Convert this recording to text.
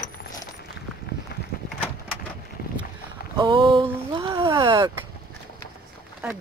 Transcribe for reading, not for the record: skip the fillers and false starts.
Oh, look! A